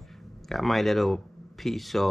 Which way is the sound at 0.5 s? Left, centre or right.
Centre.